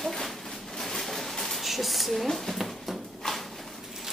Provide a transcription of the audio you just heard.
Часы.